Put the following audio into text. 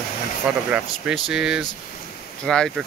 And photograph species, try to